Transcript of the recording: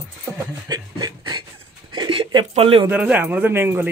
एप्पलले हुँदो रहेछ, हाम्रो चाहिँ म्याङ्गोले।